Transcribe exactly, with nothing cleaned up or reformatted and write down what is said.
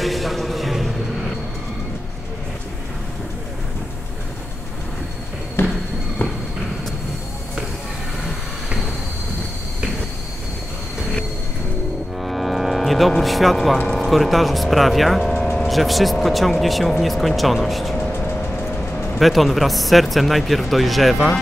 Przejścia pod ziemią. Niedobór światła w korytarzu sprawia, że wszystko ciągnie się w nieskończoność. Beton wraz z sercem najpierw dojrzewa,